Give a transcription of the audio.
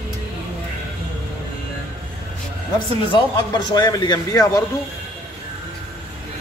نفس النظام، أكبر شوية من اللي جنبيها برضو.